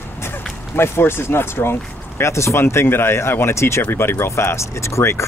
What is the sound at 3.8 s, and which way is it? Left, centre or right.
Speech, left.